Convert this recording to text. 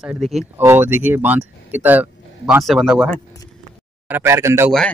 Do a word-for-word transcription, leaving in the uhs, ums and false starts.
Side देखिए, और देखिए बांध कितना बांस से बंधा हुआ है। हमारा पैर गंदा हुआ है।